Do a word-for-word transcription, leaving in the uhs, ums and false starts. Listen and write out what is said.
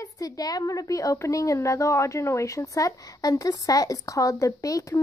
Today I'm going to be opening another All Generation set, and this set is called the Bake.